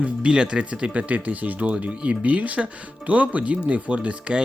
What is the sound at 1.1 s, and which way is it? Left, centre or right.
Speech, right.